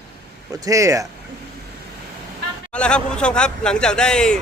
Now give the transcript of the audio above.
โคตรเท่อะ เอาละครับคุณผู้ชมครับหลังจากได้